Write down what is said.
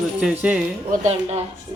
వచ్చేసి.